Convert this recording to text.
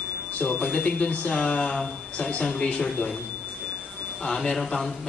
So pagdating dun sa isang glacier dun, meron pang